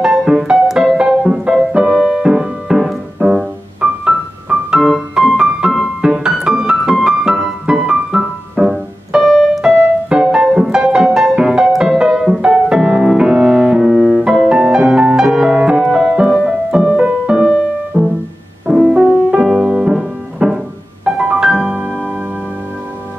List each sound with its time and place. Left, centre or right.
0.0 s music: centre
9.8 s music: centre
17.9 s music: centre
18.7 s music: centre